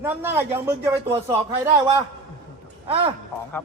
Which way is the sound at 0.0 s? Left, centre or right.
Centre.